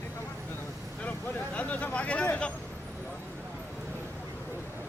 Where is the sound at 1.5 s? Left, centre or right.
Centre.